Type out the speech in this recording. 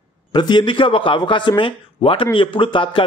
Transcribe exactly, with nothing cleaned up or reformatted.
ప్రతి ఎన్నిక ఒక అవకాశమే, ఓటమి ఎప్పుడూ తాత్కాలిక.